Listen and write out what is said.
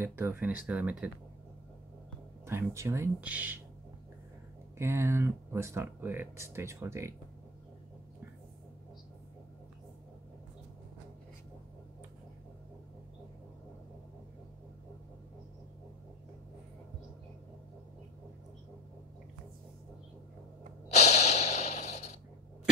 To finish the limited time challenge. Again, we'll start with stage 48.